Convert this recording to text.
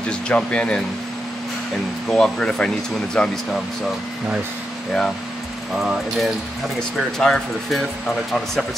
Just jump in and go off grid if I need to when the zombies come. So nice. Yeah. And then having a spare tire for the fifth on a separate